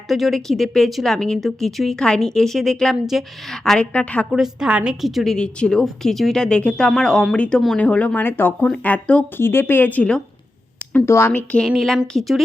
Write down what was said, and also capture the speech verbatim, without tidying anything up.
এত জোরে খিদে পেয়েছিল, আমি কিন্তু কিছুই খাইনি। এসে দেখলাম যে আরেকটা ঠাকুরের স্থানে খিচুড়ি দিচ্ছিল। উফ, খিচুড়িটা দেখে তো আমার অমৃত মনে হলো, মানে তখন এত খিদে পেয়েছিল। তো আমি খেয়ে নিলাম খিচুড়ি।